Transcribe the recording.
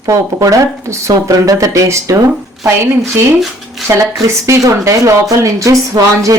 పోపు కూడా సూపర్ ఉంటుంది టేస్ట్. పైనుంచి చాలా క్రిస్పీగా ఉంటాయి, లోపల నుంచి స్పాంజీ.